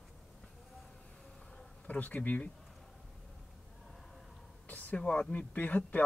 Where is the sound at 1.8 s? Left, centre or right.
Left.